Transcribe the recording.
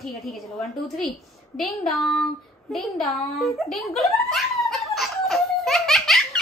ठीक है ठीक है, चलो 1 2 3। Ding dong ding dong ding.